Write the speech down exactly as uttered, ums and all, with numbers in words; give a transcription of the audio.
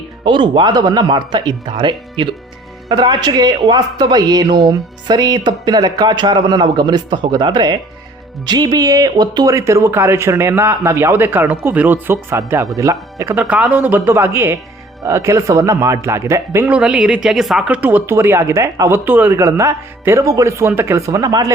ಅವರು ವಾದವನ್ನ ಮಾಡ್ತಾ ಇದ್ದಾರೆ. ಇದು ಅದರ ಆಚೆಗೆ ವಾಸ್ತವ ಏನು, ಸರಿ ತಪ್ಪಿನ ಲೆಕ್ಕಾಚಾರವನ್ನು ನಾವು ಗಮನಿಸ್ತಾ ಹೋಗೋದಾದ್ರೆ, G B A ಒತ್ತುವರಿ ತೆರವು ಕಾರ್ಯಾಚರಣೆಯನ್ನ ನಾವು ಯಾವುದೇ ಕಾರಣಕ್ಕೂ ವಿರೋಧಿಸೋಕೆ ಸಾಧ್ಯ ಆಗೋದಿಲ್ಲ. ಯಾಕಂದ್ರೆ ಕಾನೂನುಬದ್ಧವಾಗಿಯೇ ಕೆಲಸವನ್ನ ಮಾಡಲಾಗಿದೆ. ಬೆಂಗಳೂರಲ್ಲಿ ಈ ರೀತಿಯಾಗಿ ಸಾಕಷ್ಟು ಒತ್ತುವರಿ ಆಗಿದೆ. ಆ ಒತ್ತುವರಿಗಳನ್ನ ತೆರವುಗೊಳಿಸುವಂತ ಕೆಲಸವನ್ನ ಮಾಡಲೇ.